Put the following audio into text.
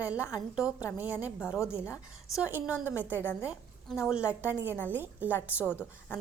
ಎಲ್ಲ ಅಂಟೋ ಪ್ರಮೇಯನೇ ಬರೋದಿಲ್ಲ. ಸೊ ಇನ್ನೊಂದು ಮೆಥಡ್ ಅಂದರೆ ನಾವು ಲಟ್ಟಣಿಗೆನಲ್ಲಿ ಲಟ್ಸೋದು.